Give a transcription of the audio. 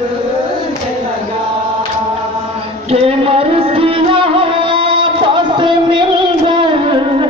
के मर्सिया पास मिंबर।